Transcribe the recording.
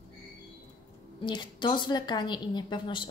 Niech to zwlekanie i niepewność.